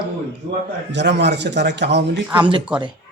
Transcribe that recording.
যারা মারছে তারা কি আওয়ামী লীগ? আমলিগ করে।